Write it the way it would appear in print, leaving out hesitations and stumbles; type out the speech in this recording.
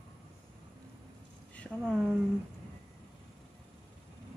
Shalom.